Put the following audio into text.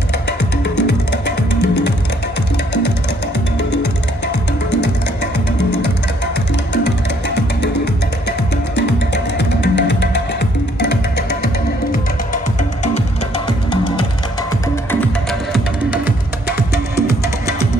(no speech)